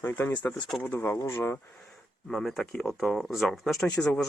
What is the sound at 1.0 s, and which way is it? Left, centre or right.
Speech, left.